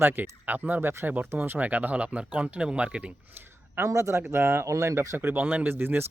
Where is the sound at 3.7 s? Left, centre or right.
Right.